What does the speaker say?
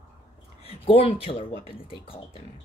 Gorm killer weapons, they called them.